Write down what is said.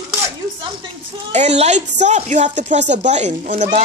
You something too. It lights up. You have to press a button on the bottom.